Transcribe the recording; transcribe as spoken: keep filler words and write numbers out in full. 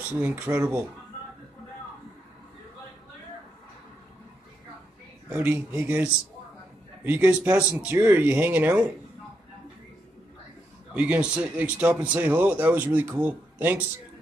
Absolutely incredible. Howdy, hey guys. Are you guys passing through? Are you hanging out? Are you gonna say, like, stop and say hello? That was really cool. Thanks.